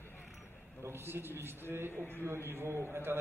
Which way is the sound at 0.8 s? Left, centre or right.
Right.